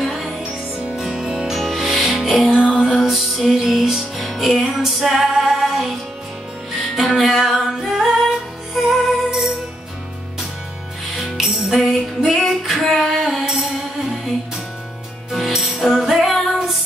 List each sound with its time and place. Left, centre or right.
0.0 s music: centre
1.1 s music: right
1.5 s music: centre
11.1 s music: centre
15.3 s music: centre